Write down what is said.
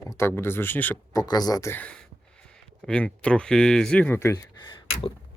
Отак буде зручніше показати. Він трохи зігнутий. От.